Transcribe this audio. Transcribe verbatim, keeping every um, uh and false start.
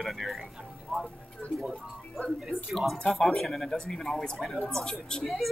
It's a tough option, and it doesn't even always win in that situation.